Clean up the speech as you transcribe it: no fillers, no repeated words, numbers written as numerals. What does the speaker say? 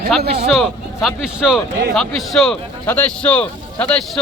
2600, 2600, 2600, 2700, 2700।